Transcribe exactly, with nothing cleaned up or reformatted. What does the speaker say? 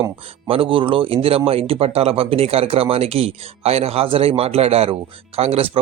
మణుగూరులో ఇందిరమ్మ ఇంటి పట్టాల పంపిణీ కార్యక్రమానికి ఆయన హాజరై మాట్లాడారు. కాంగ్రెస్.